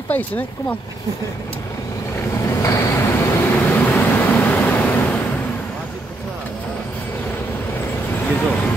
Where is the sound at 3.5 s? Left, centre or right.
Centre.